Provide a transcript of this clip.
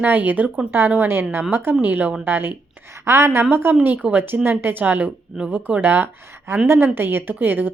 ఎదుర్కొంటాను అనే నమ్మకం నీలో ఉండాలి. ఆ నమ్మకం నీకు వచ్చిందంటే చాలు, నువ్వు కూడా అందనంత ఎత్తుకు ఎదుగుతావు.